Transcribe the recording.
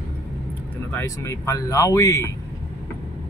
Ito na tayo sa may Palaui.